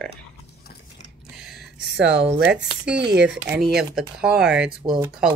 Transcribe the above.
So let's see if any of the cards will